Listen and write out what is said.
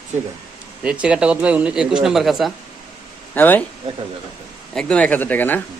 Red চেকারটা কত ভাই? 21 নম্বর খাঁচা। হ্যাঁ ভাই, 1000। একদম 1000 টাকা না?